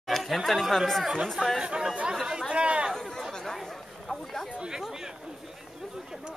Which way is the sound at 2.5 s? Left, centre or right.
Right.